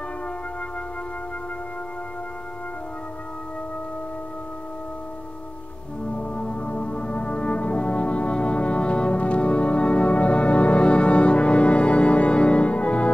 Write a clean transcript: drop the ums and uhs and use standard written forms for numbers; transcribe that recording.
(no speech)